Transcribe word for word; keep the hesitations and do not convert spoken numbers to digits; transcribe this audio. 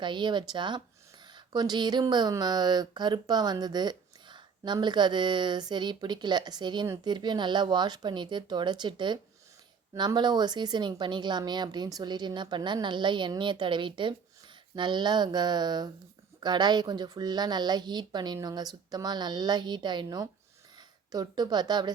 கையை வச்சா கொஞ்சம் இரும்பு கருப்பாக வந்தது. நம்மளுக்கு அது சரி பிடிக்கல. சரின்னு திருப்பியும் நல்லா வாஷ் பண்ணிவிட்டு தொடச்சிட்டு நம்மளும் ஒரு சீசனிங் பண்ணிக்கலாமே அப்படின்னு சொல்லிட்டு என்ன பண்ணேன், நல்லா எண்ணெயை தடவிட்டு நல்லா க கடாயை கொஞ்சம் ஃபுல்லாக நல்லா ஹீட் பண்ணிடணுங்க. சுத்தமாக நல்லா ஹீட் ஆகிடணும். தொட்டு பார்த்தா அப்படியே.